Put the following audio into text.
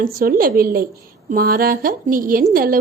சொல்லவில்லை. மாறாக நீ எந்த அளவு